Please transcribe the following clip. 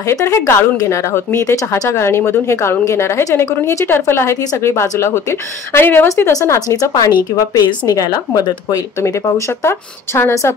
आहे तर हे गाळून घेणार आहोत. मी इथे चहाच्या गाळणीमधून हे गाळून घेणार आहे, जेणेकरून ही जी टरफल आहेत ही सगळी बाजूला होतील आणि व्यवस्थित असं नाचणीचं पाणी किंवा पेज निघायला मदत होईल. तुम्ही ते पाहू शकता, छान असं.